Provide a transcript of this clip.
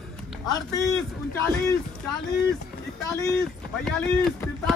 38, 39, 40, 41, 42, 43।